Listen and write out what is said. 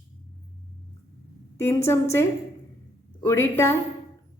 3 चमचे उडीद डाळ.